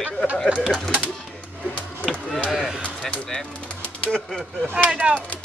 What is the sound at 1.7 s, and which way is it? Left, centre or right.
Chop, left.